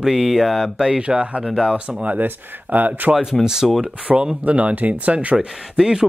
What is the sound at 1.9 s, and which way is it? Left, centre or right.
Speech, right.